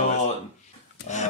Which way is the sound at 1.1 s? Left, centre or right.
Left.